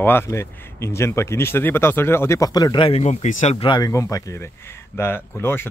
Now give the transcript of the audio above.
واخلې، انجن پکې نشته دی، به تاسو ډېر او دی په خپل driving هم کوي، self driving هم پکې دی. دا کولو شو.